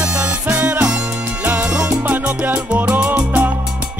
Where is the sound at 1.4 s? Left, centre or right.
Centre.